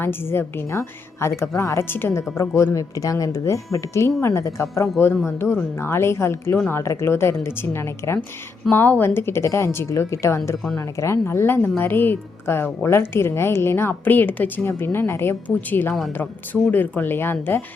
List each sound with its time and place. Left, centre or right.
0.0 s a woman's voice: left